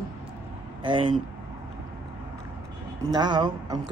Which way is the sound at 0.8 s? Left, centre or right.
Centre.